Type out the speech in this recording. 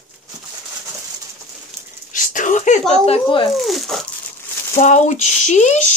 Что это такое? Паучище?